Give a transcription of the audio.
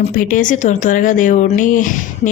పెట్టేసి త్వర త్వరగా దేవుడిని.